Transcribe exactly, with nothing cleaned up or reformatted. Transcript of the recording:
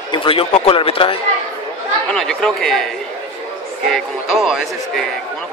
¿Influyó un poco el arbitraje? Bueno, yo creo que, que como todo, a veces que uno